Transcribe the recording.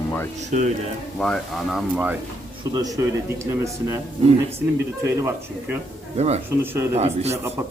Vay. Şöyle. Vay anam vay. Şu da şöyle diklemesine. Bunun hepsinin bir ritüeli var çünkü. Değil mi? Şunu şöyle üstüne Abi işte. kapat.